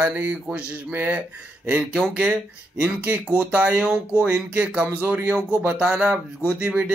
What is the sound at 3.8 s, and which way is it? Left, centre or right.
Speech, centre.